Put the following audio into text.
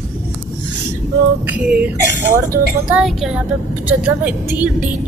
Okay, और तुम्हें पता है क्या यहाँ पे चंदा में इतनी।